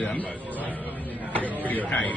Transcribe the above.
อง ปีกไก่